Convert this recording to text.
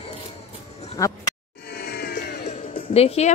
देखिए।